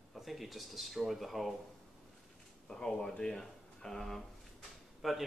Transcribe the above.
I think he just destroyed the whole idea. But you